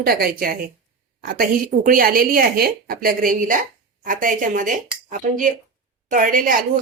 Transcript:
टाकायचे आहे. आता ही उकळी आलेली आहे आपल्या ग्रेव्हीला. आता याच्यामध्ये आपण जे तळलेले आलू.